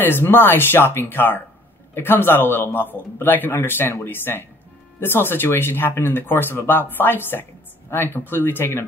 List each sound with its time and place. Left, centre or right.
0.0 s speech: left